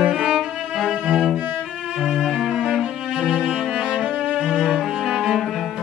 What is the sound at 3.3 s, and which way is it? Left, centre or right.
Cello, right.